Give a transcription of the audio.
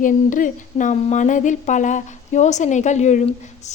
என்று நம் மனதில் பல யோசனைகள் எழும்.